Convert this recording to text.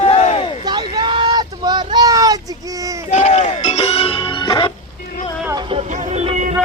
साईनाथ महाराज की.